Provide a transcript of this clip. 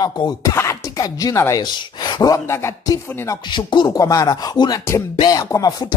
Wako huyu katika jina la Yesu. Roho Mtakatifu, ninakushukuru kwa maana unatembea kwa mafuta.